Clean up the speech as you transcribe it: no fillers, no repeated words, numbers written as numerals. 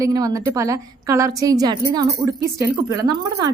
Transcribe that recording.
ഇങ്ങനെ വന്നിട്ട് പല കളർ ചേഞ്ച് ആയിട്ടുള്ള ഇതാണ് ഉടുപ്പി സ്റ്റൈൽ കുപ്പിവള. നമ്മുടെ നാട്ടിൽ.